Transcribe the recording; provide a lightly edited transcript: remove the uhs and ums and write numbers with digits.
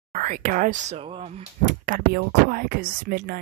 Alright guys, so, gotta be a little quiet because it's midnight.